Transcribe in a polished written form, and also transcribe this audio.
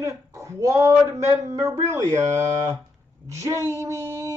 Quad Memorabilia, Jamie